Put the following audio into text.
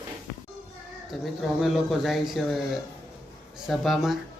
તો મિત્રો, અમે લોકો જાય છે હવે સભામાં.